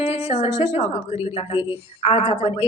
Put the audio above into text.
सहर्ष स्वागत करीत आहे. आज आपण.